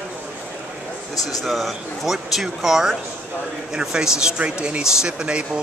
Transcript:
This is the VoIP2 card. Interfaces straight to any SIP-enabled